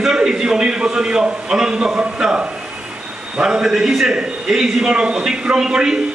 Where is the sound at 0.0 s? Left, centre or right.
Centre.